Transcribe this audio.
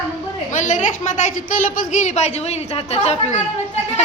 म्हणलं रेशमा ताईची तलपच गेली पाहिजे वहिनीच्या हातात चहा पिऊन.